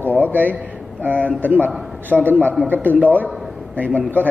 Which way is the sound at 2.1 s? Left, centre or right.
Centre.